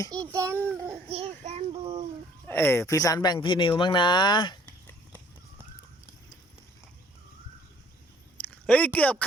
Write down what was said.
อีเต็มอีเต็มบู เอ้ยพี่ซันแบ่งพี่นิวมั้งนะ เฮ้ย เกือบ